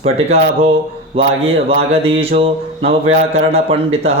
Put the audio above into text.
స్ఫటికాభో వాగదీశో నవవ్యాకరణ పండితః.